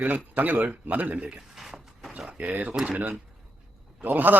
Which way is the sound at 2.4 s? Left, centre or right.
Right.